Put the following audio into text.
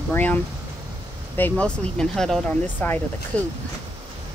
Grim. They've mostly been huddled on this side of the coop.